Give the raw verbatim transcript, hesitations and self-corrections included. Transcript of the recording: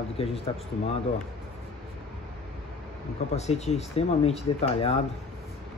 Do que a gente está acostumado, ó. Um capacete extremamente detalhado.